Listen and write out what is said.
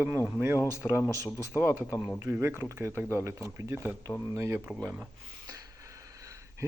Ну, ми його стараємося доставати, там, ну, дві викрутки і так далі, там підійти, то не є проблема.